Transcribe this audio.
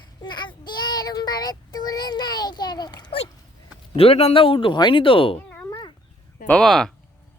নাচ দিয়ে এরম ভাবে তুলে না এখানে। ওই। জোরে টান দাও, উঠ হয়নি তো। বাবা।